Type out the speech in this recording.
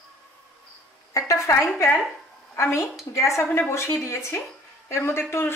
একটা frying pan আমি gas ওভেনে বসিয়ে দিয়েছি। এর মধ্যে একটু